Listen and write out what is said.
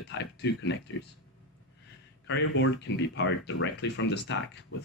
Type 2 connectors. Carrier board can be powered directly from the stack with